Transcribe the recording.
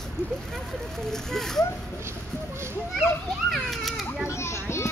Wieso hast du das denn getan? Ja, sie weint.